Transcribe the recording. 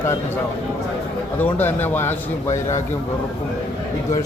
സാധിക്കും. അതുകൊണ്ട് തന്നെ വാശിയും വൈരാഗ്യവും വെറുപ്പും വിദ്വേഷവും.